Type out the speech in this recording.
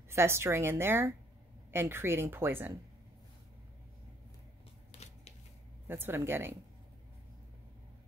Festering in there and creating poison. That's what I'm getting.